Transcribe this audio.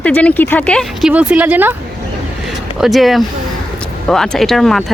যেন কি থাকে, কি বলছিলা যেন? ও যে, ও আচ্ছা, এটার মাথা।